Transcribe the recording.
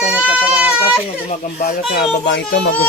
Kapag gumagambala sa babae ito.